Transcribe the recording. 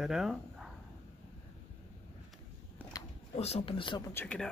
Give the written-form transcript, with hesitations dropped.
That out. Let's open this up and check it out.